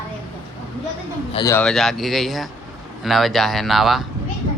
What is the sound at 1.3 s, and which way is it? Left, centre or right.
Speech, centre.